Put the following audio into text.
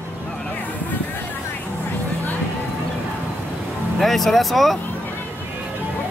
Dang, so that's all?